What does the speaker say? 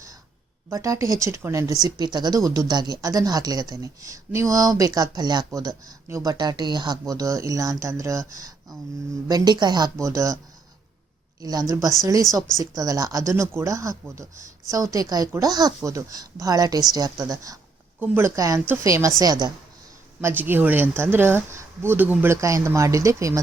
ಬಟಾಟೆ ಹೆಚ್ಚಿಟ್ಕೊಂಡೇನಿ ರೀ, ಸಿಪ್ಪೆ ತೆಗೆದು ಉದ್ದುದ್ದಾಗಿ ಅದನ್ನು ಹಾಕ್ಲಿಕತ್ತೇನೆ. ನೀವು ಬೇಕಾದ ಪಲ್ಯ ಹಾಕ್ಬೋದು. ನೀವು ಬಟಾಟೆ ಹಾಕ್ಬೋದು, ಇಲ್ಲ ಅಂತಂದ್ರೆ ಬೆಂಡೆಕಾಯಿ ಹಾಕ್ಬೋದು, ಇಲ್ಲಾಂದ್ರೆ ಬಸಳೆ ಸೊಪ್ಪು ಸಿಗ್ತದಲ್ಲ ಅದನ್ನು ಕೂಡ ಹಾಕ್ಬೋದು, ಸೌತೆಕಾಯಿ ಕೂಡ ಹಾಕ್ಬೋದು. ಭಾಳ ಟೇಸ್ಟಿ ಆಗ್ತದೆ. ಕುಂಬಳಕಾಯಿ ಅಂತೂ ಫೇಮಸ್ಸೇ ಅದ. ಮಜ್ಜಿಗೆ ಹುಳಿ ಅಂತಂದ್ರೆ ಬೂದು ಗುಂಬಳಕಾಯಿಂದ ಮಾಡಿದ್ದೇ ಫೇಮಸ್.